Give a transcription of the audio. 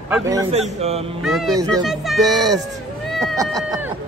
How do you say? Is the best.